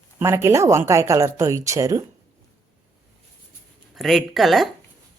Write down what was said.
మనకిలా వంకాయ కలర్తో ఇచ్చారు. Red colour.